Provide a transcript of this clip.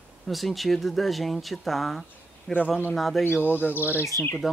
No sentido da gente tá gravando Nada Yoga agora às 5 da